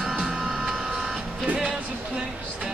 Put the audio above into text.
There's a place.